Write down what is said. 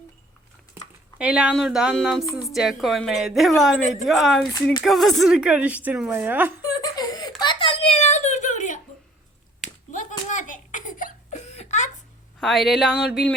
Elanur da anlamsızca koymaya devam ediyor. Abisinin kafasını karıştırmaya. Bakalım Elanur doğru yapma. Bakalım hadi. At. Hayır, Elanur bilmiyor.